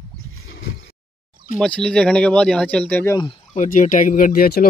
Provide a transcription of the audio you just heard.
मछली देखने के बाद यहाँ से चलते हैं अभी हम, और जियो टैग भी कर दिया। चलो।